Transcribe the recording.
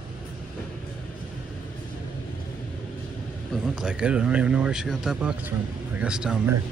Doesn't look like it. I don't even know where she got that box from. I guess down there.